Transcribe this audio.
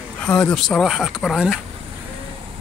هذا بصراحة أكبر عنه.